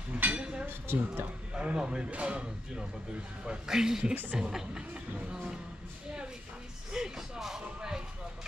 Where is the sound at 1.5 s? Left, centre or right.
Right.